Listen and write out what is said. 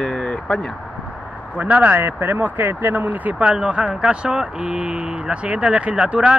España. Pues nada, esperemos que el Pleno Municipal nos hagan caso y la siguiente legislatura.